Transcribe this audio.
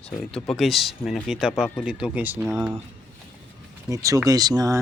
So ito pa guys, may nakita pa ako dito guys nga nitso guys nga.